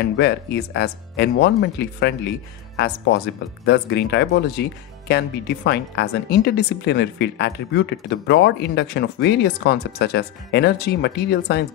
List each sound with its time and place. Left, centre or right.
0.0 s speech: left
3.6 s speech: left